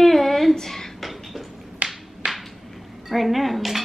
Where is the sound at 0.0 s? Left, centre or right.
Centre.